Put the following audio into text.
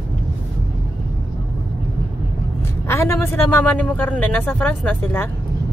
Ah, naman sila mama nimo karon din. Nasa France na sila.